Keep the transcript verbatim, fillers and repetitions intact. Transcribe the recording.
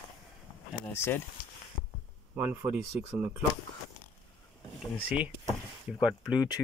As I said, one forty-six on the clock. You can see you've got Bluetooth.